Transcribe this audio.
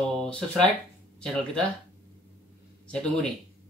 Subscribe channel kita. Saya tunggu nih.